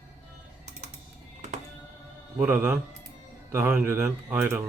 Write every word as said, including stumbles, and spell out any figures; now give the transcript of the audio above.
Buradan daha önceden ayrılmış.